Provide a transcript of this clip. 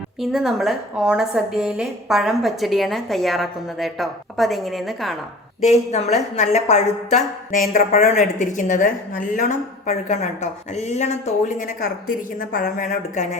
ഇന്ന് നമ്മൾ ഓണസദ്യയിലെ പഴം പച്ചടിയാണ് തയ്യാറാക്കുന്നത് കേട്ടോ. അപ്പോൾ അതെങ്ങനെയെന്ന് കാണാം. ദേ നമ്മൾ നല്ല പഴുത്ത നേന്ത്രപ്പഴമാണ് എടുത്തിരിക്കുന്നത്. നല്ലോണം പഴുക്കണം കേട്ടോ. നല്ലോണം തോലിങ്ങനെ കറുത്തിരിക്കുന്ന പഴം വേണം എടുക്കാനായിട്ട്.